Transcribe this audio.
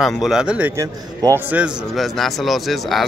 Ham bo'ladi, lekin boqsangiz, nasl olsangiz.